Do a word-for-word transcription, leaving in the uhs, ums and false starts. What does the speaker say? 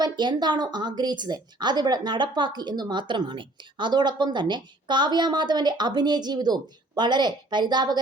എന്താണോ ആഗ്രഹിച്ചത് അതിവിടെ നടപ്പാക്കി എന്ന് മാത്രമാണ്. അതോടൊപ്പം തന്നെ കാവ്യ മാധവന്റെ അഭിനയ ജീവിതവും വളരെ പരിതാപകരമാണ്.